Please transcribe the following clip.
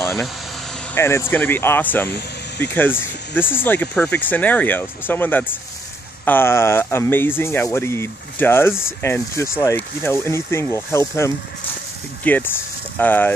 And it's going to be awesome because this is like a perfect scenario. Someone that's amazing at what he does and just like, you know, anything will help him get